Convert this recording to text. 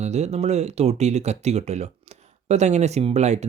നമ്മൾ തോട്ടിയിൽ കത്തി കിട്ടുമല്ലോ, അപ്പോൾ അതങ്ങനെ സിമ്പിളായിട്ട്.